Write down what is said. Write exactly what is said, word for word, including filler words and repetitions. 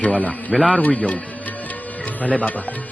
છે વાલા, વેલાર હોઈ જવું છે. ભલે બાપા.